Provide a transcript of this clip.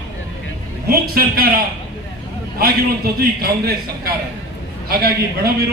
MOOC ಸರ್ಕಾರ ಆಗಿರುವಂಥದ್ದು ಈ ಕಾಂಗ್ರೆಸ್ ಸರ್ಕಾರ. ಹಾಗಾಗಿ ಬಡ.